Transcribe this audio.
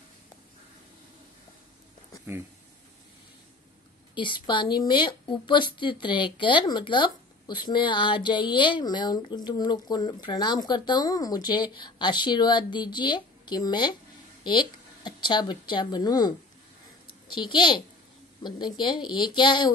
इस पानी में उपस्थित रहकर, मतलब उसमें आ जाइए, मैं तुम लोग को प्रणाम करता हूँ, मुझे आशीर्वाद दीजिए कि मैं एक अच्छा बच्चा बनूं। ठीक है, मतलब क्या ये क्या है?